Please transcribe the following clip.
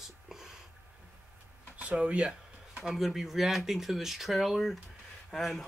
So yeah, I'm going to be reacting to this trailer, and